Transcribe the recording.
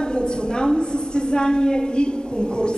Национални състезания и конкурси.